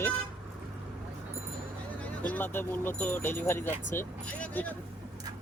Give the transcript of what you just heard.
খুলনাতে মূলত ডেলিভারি যাচ্ছে।